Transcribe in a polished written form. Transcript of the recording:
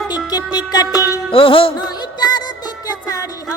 Ticket কাটি। ওহো। 9টার দিকে ছাড়ি।